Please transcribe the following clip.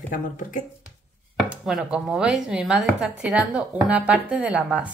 Explicamos por qué. Bueno, como veis, mi madre está estirando una parte de la masa.